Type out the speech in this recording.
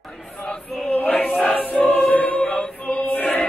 Aizazu.